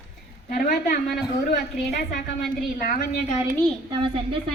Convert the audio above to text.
తర్వాత మన గౌరవ క్రీడా శాఖ మంత్రి లావణ్య గారిని తమ సందేశాన్ని.